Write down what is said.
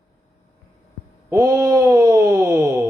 오!